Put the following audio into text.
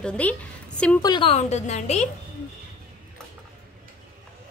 ఉంటుంది, సింపుల్గా ఉంటుందండి.